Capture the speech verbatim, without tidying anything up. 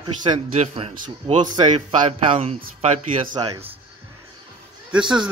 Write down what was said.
Percent difference. We'll say five pounds, five P S I's. This is